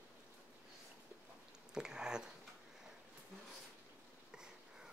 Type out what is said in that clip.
God.